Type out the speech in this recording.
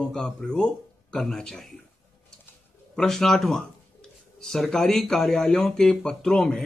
का प्रयोग करना चाहिए। प्रश्न आठवां, सरकारी कार्यालयों के पत्रों में।